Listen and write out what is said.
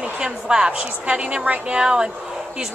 In Kim's lap. She's petting him right now, and he's